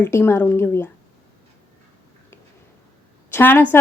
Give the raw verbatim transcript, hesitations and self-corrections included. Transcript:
पलटी मारून घेऊया. छान असा.